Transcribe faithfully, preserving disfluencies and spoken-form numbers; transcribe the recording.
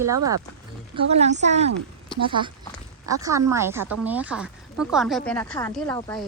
แล้วแบบเขากำลังสร้างนะคะ อาคารใหม่ค่ะตรงนี้ค่ะ เมื่อก่อนเคยเป็นอาคารที่เราไป